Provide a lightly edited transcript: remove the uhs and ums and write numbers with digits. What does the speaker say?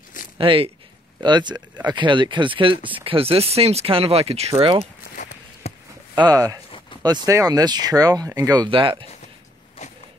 Hey, let's, okay, because this seems kind of like a trail. Let's stay on this trail and go that.